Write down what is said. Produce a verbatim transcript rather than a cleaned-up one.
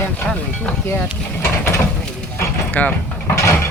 งท่านผู้แก่ ครับ